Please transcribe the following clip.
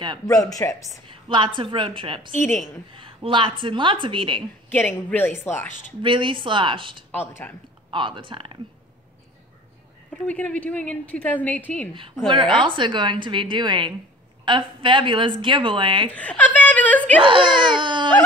Road trips. Lots of road trips. Eating. Lots and lots of eating. Getting really sloshed. Really sloshed. All the time. All the time. What are we going to be doing in 2018, Claire? We're also going to be doing a fabulous giveaway. A fabulous giveaway!